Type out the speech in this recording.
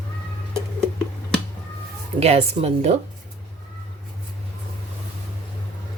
Gas बंद.